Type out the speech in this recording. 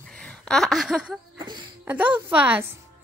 Adolphus.